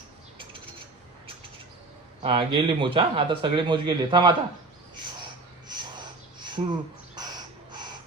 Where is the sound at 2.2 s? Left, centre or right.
Centre.